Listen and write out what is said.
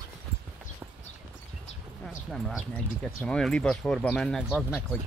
Hát nem látni egyiket sem, olyan libasorba mennek, bazd meg, hogy.